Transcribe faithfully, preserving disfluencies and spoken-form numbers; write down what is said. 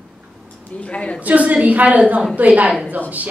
离开了，就是离开了那种对待的这种。